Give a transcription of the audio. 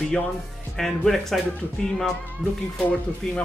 Beyond, and we're excited to team up, looking forward to team up.